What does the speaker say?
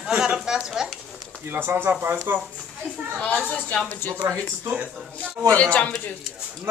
Voy a agarrar un pedazo, ¿eh? ¿Y la salsa para esto? No, eso es Jamba Juice. ¿No trajiste tú? Dile Jamba Juice.